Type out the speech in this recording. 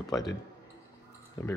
I did. Let me.